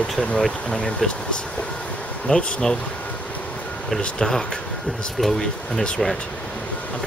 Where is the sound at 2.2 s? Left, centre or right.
Centre.